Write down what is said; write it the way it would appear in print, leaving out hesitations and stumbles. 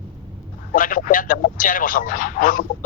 ওনাকে চেয়ার দেন, চেয়ারে বসাবো।